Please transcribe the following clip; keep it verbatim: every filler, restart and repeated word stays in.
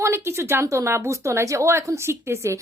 অনেক কিছু জানতো না, বুঝতো না, যে ও এখন শিখতেছে।